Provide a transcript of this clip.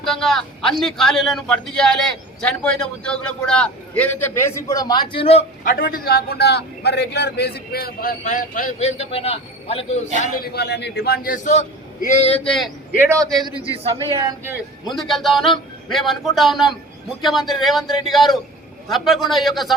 అన్ని ఖాళీలను భర్తీ చేయాలి. చనిపోయిన ఉద్యోగులకు కూడా ఏదైతే బేసిక్ కూడా మార్చిండ్రో అటువంటిది కాకుండా మరి రెగ్యులర్ బేసిక్ వేదిక పైన వాళ్ళకు శాలరీలు ఇవ్వాలని డిమాండ్ చేస్తూ ఏదైతే 7వ తేదీ నుంచి సమ్మె చేయడానికి ముందుకెళ్తా ఉన్నాం. మేము అనుకుంటా ఉన్నాం, ముఖ్యమంత్రి రేవంత్ రెడ్డి గారు తప్పకుండా ఈ యొక్క.